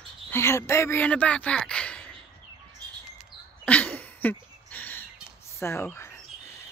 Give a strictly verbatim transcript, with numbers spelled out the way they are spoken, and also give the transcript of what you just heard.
I got a baby in a backpack. So.